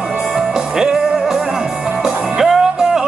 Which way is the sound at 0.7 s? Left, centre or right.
Centre.